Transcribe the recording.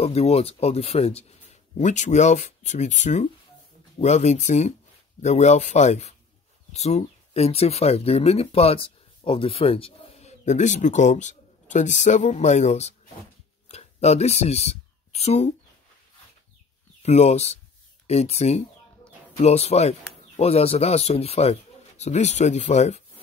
Of the what? Of the French, which we have to be 2, we have 18, then we have 5. 2, 18, 5. The remaining parts of the French. Then this becomes 27 minus, now this is 2 plus 18 plus 5. What's the answer? That's 25. So this is 25.